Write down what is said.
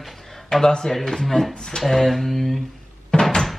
Og da ser det ut som et